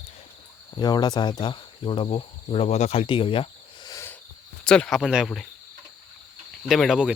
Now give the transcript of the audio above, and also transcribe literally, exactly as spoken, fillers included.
एवढाच आहे आता, एवढा बो एवढा बो आता खालती घेऊया. चल, आपण जाऊया पुढे. दे मी डबो घेतो.